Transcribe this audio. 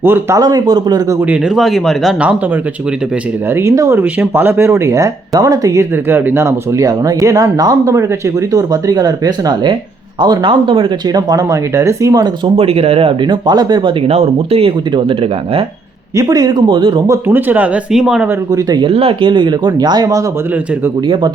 ஒரு தலைமை பொறுப்பில் இருக்கக்கூடிய நிர்வாகி மாதிரி தான் நாம் தமிழர் கட்சி குறித்து பேசியிருக்காரு. இந்த ஒரு விஷயம் பல பேருடைய கவனத்தை ஈர்த்திருக்கு அப்படின்னு தான் நம்ம சொல்லி ஆகணும். ஏன்னா நாம் தமிழர் கட்சி குறித்து ஒரு பத்திரிகையாளர் பேசினாலே அவர் நாம் தமிழ் கட்சியிடம் பணம் வாங்கிட்டாரு, சீமானுக்கு சொம்படிக்கிறாரு அப்படின்னு பல பேர் பார்த்தீங்கன்னா ஒரு முத்திரையை குத்திட்டு வந்துட்டு இருக்காங்க. இப்படி இருக்கும்போது ரொம்ப துணிச்சலாக சீமானவர்கள் குறித்த எல்லா கேள்விகளுக்கும் நியாயமாக பதிலளிச்சிருக்கக்கூடிய